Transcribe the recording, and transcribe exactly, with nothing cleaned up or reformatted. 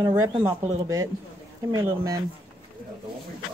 Gonna wrap him up a little bit. Come here, little man.